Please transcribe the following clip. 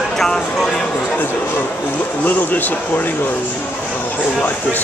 Got on the podium. Is it a little disappointing or a whole lot disappointing?